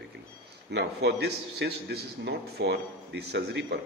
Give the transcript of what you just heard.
Now for this, since this is not for the surgery purpose.